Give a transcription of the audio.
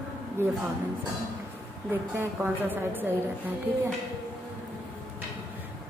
ये फाउंडेशन। देखते हैं कौन सा साइड सही रहता है, ठीक है।